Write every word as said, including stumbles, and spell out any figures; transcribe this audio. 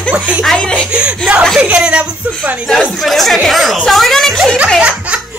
I no, forget it. That was too funny. That was too funny. Okay, okay. So we're gonna keep it.